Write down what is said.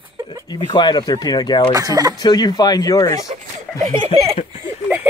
You be quiet up there, Peanut Gallery, till you find yours.